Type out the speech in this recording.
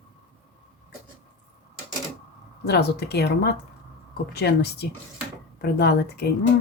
Зразу такий аромат копченості придали такий.